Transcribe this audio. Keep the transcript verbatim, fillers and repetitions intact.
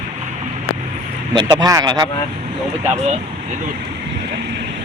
เหมือนตะภาคนะครับ มาลงไปจับเออเดี๋ยวหลุด